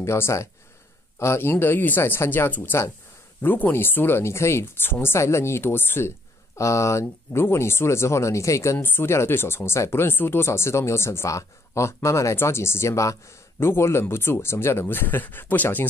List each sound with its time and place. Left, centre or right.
0.0 s speech: left
8.7 s speech: left